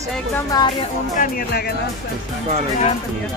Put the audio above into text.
एकदम आर्य उनका नियर लागल।